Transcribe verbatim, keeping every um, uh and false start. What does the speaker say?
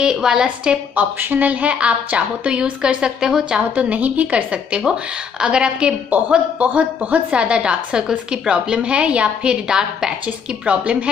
वाला step optional है, आप चाहो तो यूज़ कर सकते हो, चाहो तो नहीं भी कर सकते हो। अगर आपके बहुत बहुत बहुत ज़्यादा डार्क सर्कल्स की प्रॉब्लम है या फिर डार्क पैचेस की प्रॉब्लम है।